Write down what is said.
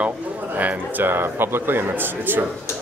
And publicly, and it's a